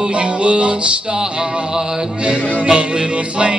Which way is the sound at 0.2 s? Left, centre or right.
Right.